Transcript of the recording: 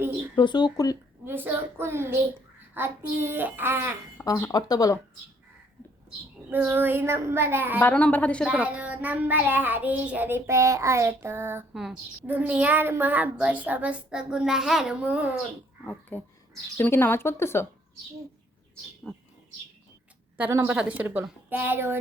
রসুকুল। রুসুকুল্লি হতিয়া। অর্থ বলো। 2 নম্বরে। 12 নম্বর হাদিস শরীফের অর্থ। 12 নম্বরে হাদিস শরীফে অর্থ, দুনিয়ার মহাব্বত সমস্ত গুনাহের মূল। ওকে, তুমি কি নামাজ পড়তেছো? 13 নম্বর হাদিস শরীফ বলো। 13।